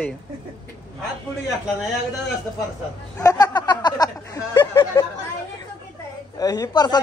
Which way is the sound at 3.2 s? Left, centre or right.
Centre.